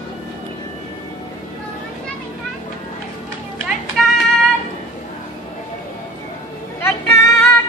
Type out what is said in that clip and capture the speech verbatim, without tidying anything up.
Kan-kan! Kan-kan!